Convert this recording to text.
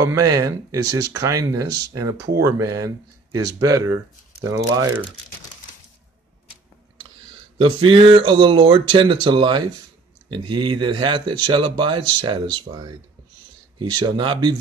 A man is his kindness, and a poor man is better than a liar. The fear of the Lord tendeth to life, and he that hath it shall abide satisfied. He shall not be